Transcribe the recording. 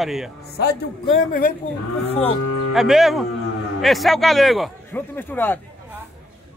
Sai do câmbio e vem pro fogo. É mesmo? Esse é o galego, ó. Junto e misturado.